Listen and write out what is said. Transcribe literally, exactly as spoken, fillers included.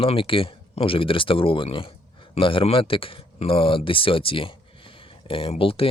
Динаміки, ну, вже відреставровані на герметик, на десяті болти.